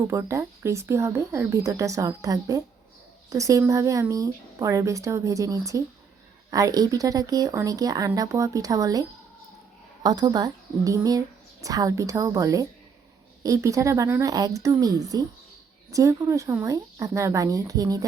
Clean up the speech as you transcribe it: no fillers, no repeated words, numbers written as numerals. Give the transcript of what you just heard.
উপরটা ক্রিস্পি হবে আর ভিতরটা সফট থাকবে। তো সেমভাবে আমি পরের বেসটাও ভেজে নিচ্ছি। আর এই পিঠাটাকে অনেকে আন্ডা পোয়া পিঠা বলে অথবা ডিমের ঝাল পিঠাও বলে। এই পিঠাটা বানানো একদমই ইজি, যে কোনো সময় আপনারা বানিয়ে খেয়ে নিতে।